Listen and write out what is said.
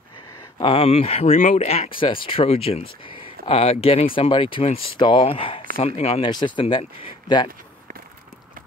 Remote access Trojans, getting somebody to install something on their system that